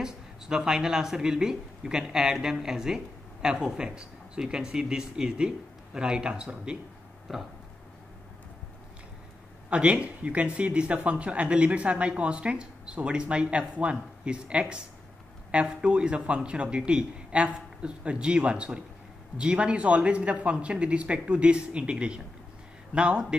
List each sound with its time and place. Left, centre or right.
0.0 s speech: centre
9.7 s speech: right
15.8 s speech: right